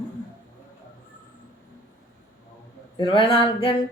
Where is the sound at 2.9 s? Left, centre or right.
Left.